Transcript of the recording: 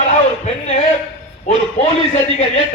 ஒரு பெண்ணு ஒரு போலீஸ் அதிகாரியை.